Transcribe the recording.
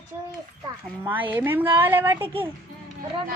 చూపిస్తా. అమ్మా, ఏమేం కావాలి వాటికి? రెండు.